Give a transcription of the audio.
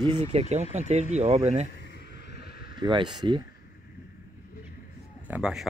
Dizem que aqui é um canteiro de obra, né? Que vai ser. Abaixado.